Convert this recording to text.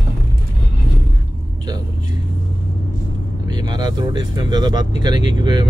चलो जी, अभी इमारात रोड, इसमें हम ज़्यादा बात नहीं करेंगे क्योंकि।